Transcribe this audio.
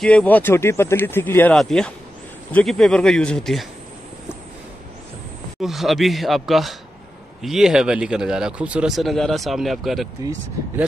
कि एक बहुत छोटी पतली थिक लेयर आती है जो कि पेपर का यूज होती है। तो अभी आपका ये है वैली का नज़ारा, खूबसूरत सा नज़ारा। सामने आपका रक्तीस, इधर।